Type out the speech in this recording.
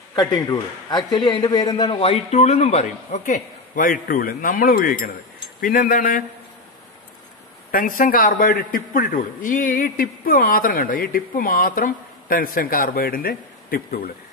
Cutting tool. Actually അതിന്റെ പേരെന്താണ്? White tool എന്നും പറയും. Okay, white tool നമ്മൾ ഉപയോഗിക്കുന്നത്. പിന്നെന്താണ്? Tungsten carbide tipped tool. ഈ ടിപ്പ് മാത്രം കണ്ടോ, ഈ ടിപ്പ് മാത്രം ടങ്സ്റ്റൺ കാർബൈഡിന്റെ ടിപ്പ് ടൂള്.